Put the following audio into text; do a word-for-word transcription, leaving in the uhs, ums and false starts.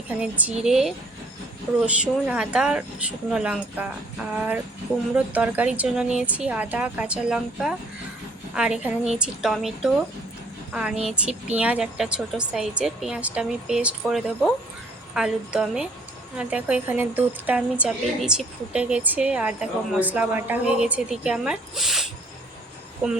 এখানে জিরে, রসুন, আদা, শুকনো লঙ্কা। আর কুমড়োর তরকারির জন্য নিয়েছি আদা, কাঁচা লঙ্কা, আর এখানে নিয়েছি টমেটো, আর নিয়েছি পেঁয়াজ একটা ছোট সাইজের। পেঁয়াজটা আমি পেস্ট করে দেবো আলুর দমে। আর দেখো এখানে দুধটা আমি চাপিয়ে দিয়েছি, ফুটে গেছে। আর দেখো মশলা বাটা হয়ে গেছে এদিকে আমার। কুমড়ো।